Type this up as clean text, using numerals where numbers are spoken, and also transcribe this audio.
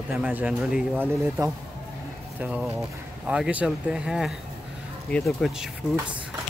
मैं जनरली ये वाले लेता हूँ। तो आगे चलते हैं। ये तो कुछ फ्रूट्स।